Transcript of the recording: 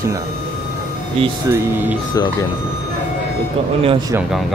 啊，141、142编组，跟另外系统刚刚。